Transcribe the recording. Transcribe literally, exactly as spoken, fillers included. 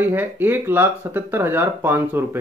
है एक लाख सतहत्तर हजार पाँच सौ रुपए।